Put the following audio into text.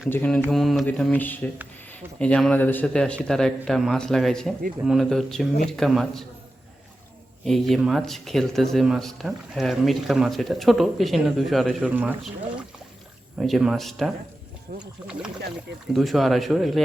যেখানে ঝুমুর নদীটা মিশছে। এই যে আমরা যাদের সাথে আসি তারা একটা মাছ লাগাইছে, মনে তো হচ্ছে মিরকা মাছ। এই যে মাছ খেলতেছে মাছটা, হ্যাঁ মিরকা মাছ, এটা ছোট, বেশি না, 200-250-র মাছ। ওই যে মাছটা 200-250, এগুলো।